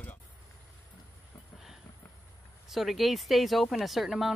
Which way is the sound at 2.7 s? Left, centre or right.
Centre.